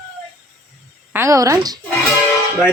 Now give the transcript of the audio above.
हा गौरांश.